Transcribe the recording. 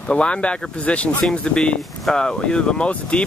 The linebacker position seems to be either the most deep